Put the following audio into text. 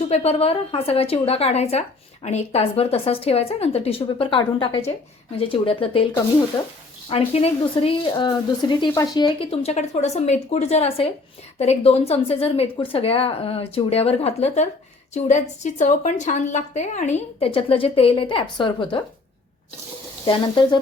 पेपरवर हा सगळा चिवडा काढायचा आणि एक तासभर तसाच ठेवायचा. नंतर टिश्यू पेपर काढून टाकायचे, म्हणजे चिवड्यातलं तेल कमी होतं. आणखीन एक दुसरी टीप अशी आहे की तुमच्याकडे थोडंसं मेथकूट जर असेल तर एक 2 चमचे जर मेथकूट सगळ्या चिवड्यावर घातलं तर चिवड्याची चव पण छान लागते आणि त्याच्यातलं जे तेल आहे ते ॲब्सॉर्ब होतं. त्यानंतर जर